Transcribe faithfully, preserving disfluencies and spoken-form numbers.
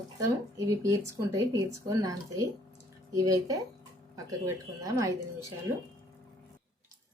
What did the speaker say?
మొత్తం ఇవి పీల్చుకుంటాయి, పీల్చుకొని నానుతాయి. ఇవైతే పక్కకు పెట్టుకుందాం ఐదు నిమిషాలు.